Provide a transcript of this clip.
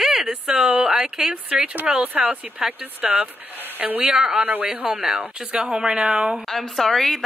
Did. So I came straight to Raul's house. He packed his stuff and we are on our way home now. Just got home right now. I'm sorry.